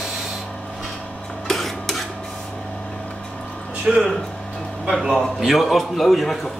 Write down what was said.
A sör meglátom. Ja, azt ugye megkapom.